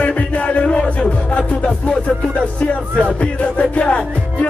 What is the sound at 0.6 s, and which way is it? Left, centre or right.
Music, left.